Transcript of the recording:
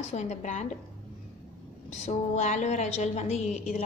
So இந்த brand. So aloe vera gel வந்து இதில்.